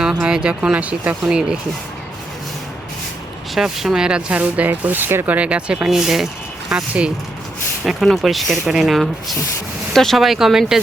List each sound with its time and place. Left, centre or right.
0.0 s speech: centre
1.2 s speech: centre
3.5 s speech: centre
5.9 s speech: centre
7.9 s speech: centre